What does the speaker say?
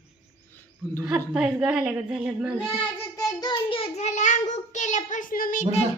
पण हात पायच गळाल्यागत झाल्यात माझं. माझं तर 2 दिवस झाले आंघोळ केल्यापासून मी तर. बरं जा.